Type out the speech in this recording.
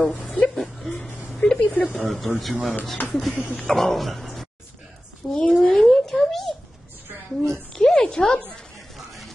Flip. Flippy flip. All right, 32 minutes. Come on. You want it, Toby? Get it, Tubs.